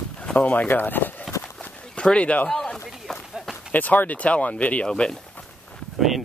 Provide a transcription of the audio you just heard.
Oh my God. Pretty though. It's hard to tell on video, but I mean,